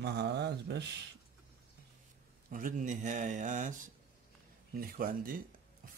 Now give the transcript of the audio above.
مهارات باش نوجد النهايات ملي يكون عندي.